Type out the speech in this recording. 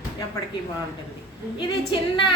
ఎప్పటికీ బాగుంటుంది. ఇది చిన్న.